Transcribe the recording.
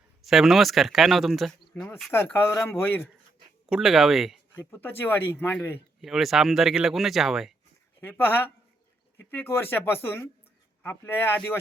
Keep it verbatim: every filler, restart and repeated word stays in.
साहेब नमस्कार, काय नाव तुमचं? नमस्कार, काळूराम भोईर. कुठलं गाव आहे? हे पुताची वाडी, मांडवे. यावेळेस आमदारकीला कुणाची हवा आहे? हे पहा, कित्येक वर्षापासून आपल्या आदिवासी.